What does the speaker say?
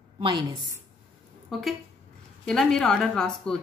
Minus. Okay, ఇలా మీరు order రాసుకోవచ్చు.